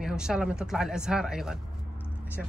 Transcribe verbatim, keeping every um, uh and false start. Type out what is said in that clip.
وان شاء الله من تطلع الأزهار أيضا.